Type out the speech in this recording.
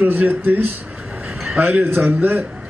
Vaziyetteyiz. Ayrıca de.